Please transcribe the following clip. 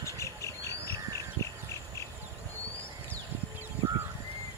(no speech)